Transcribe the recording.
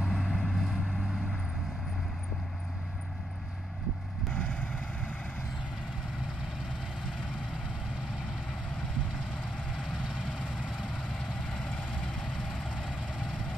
(no speech)